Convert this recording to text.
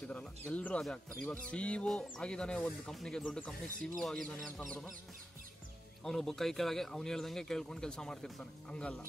ಇದ್ರಲ್ಲ, ಎಲ್ಲರೂ ಅದೇ ಆಗ್ತಾರೆ. ಇವಾಗ CEO ಆಗಿದ್ದಾನೆ ಒಂದು ಕಂಪ್ನಿಗೆ, ದೊಡ್ಡ ಕಂಪ್ನಿಗೆ CEO ಆಗಿದ್ದಾನೆ ಅಂತಂದ್ರೂ ಅವನೊಬ್ಬ ಕೈ ಕೆಳಗೆ ಅವ್ನು ಹೇಳ್ದಂಗೆ ಕೇಳ್ಕೊಂಡು ಕೆಲಸ ಮಾಡ್ತಿರ್ತಾನೆ. ಹಂಗಲ್ಲ.